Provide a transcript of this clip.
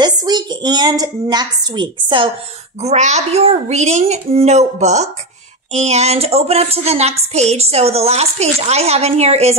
This week and next week. So grab your reading notebook and open up to the next page. So the last page I have in here is